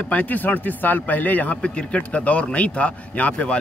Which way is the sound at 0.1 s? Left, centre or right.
Left.